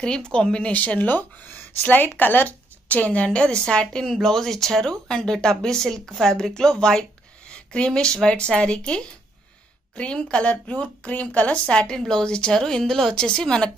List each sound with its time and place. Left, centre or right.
0.3 s a woman's voice: centre
3.3 s a woman's voice: centre
11.6 s speech: centre